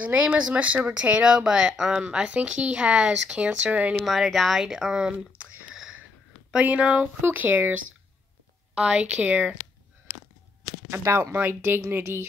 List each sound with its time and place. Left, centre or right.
0.0 s speech: right
4.0 s speech: centre
5.7 s wheeze: centre
6.5 s speech: centre
8.7 s speech: centre
11.3 s speech: right